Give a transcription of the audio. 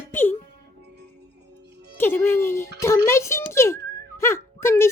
삥. 계란 모양이 정말 신기해. 아, 근데.